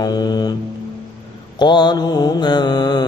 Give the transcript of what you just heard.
قالوا من.